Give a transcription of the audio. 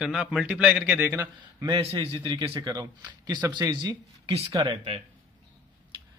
करना, आप मल्टीप्लाई करके देखना, मैं ऐसे इजी तरीके से कर रहा हूँ कि सबसे इजी किसका रहता है।